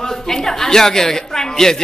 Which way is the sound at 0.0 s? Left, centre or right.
Centre.